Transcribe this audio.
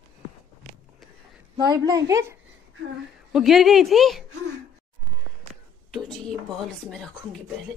लाई blanket? वो गिर गई थी। तो जी ये बॉल्स मैं रखूंगी पहले।